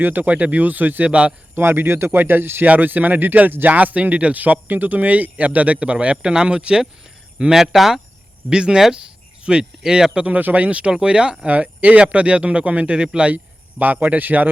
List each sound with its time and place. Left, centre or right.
0.0 s speech: right
1.5 s speech: right
2.6 s speech: right
7.5 s speech: centre
8.4 s speech: centre
10.3 s speech: right
13.3 s speech: right